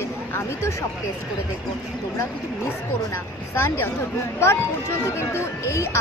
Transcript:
আমি তো সব টেস্ট করে দেখবো, তোমরা কিন্তু মিস করো না। সানডে অর্থাৎ রোববার পর্যন্ত কিন্তু এই।